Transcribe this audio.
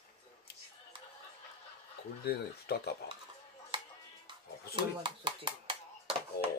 これで何、2束。あ、細い。まだそっちに。ああ。